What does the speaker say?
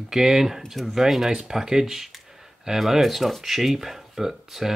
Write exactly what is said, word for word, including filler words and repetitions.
Again, it's a very nice package. Um, I know it's not cheap, but uh,